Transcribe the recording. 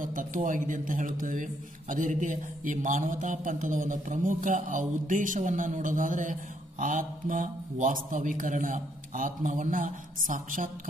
ತತ್ವವಾಗಿದೆ ಅಂತ ಹೇಳುತ್ತೇವೆ. ಅದೇ ರೀತಿ ಈ ಮಾನವತಾ ಪಂಥದ ಒಂದು ಪ್ರಮುಖ ಉದ್ದೇಶವನ್ನು ನೋಡೋದಾದರೆ ಆತ್ಮ ವಾಸ್ತವೀಕರಣ, ಆತ್ಮವನ್ನು ಸಾಕ್ಷಾತ್ಕಾರ.